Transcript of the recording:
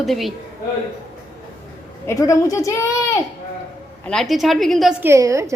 দিবি। এটুটা মুছেছিস? নাইটি ছাড়বি কিন্তু আজকে।